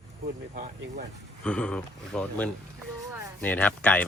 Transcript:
พูดไม่เพราะไอ้อ้วน โรดมึน นี่นะครับไก่